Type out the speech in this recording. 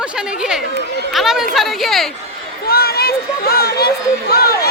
হোসেন এগিয়ে, আলামিন স্যার এগিয়ে।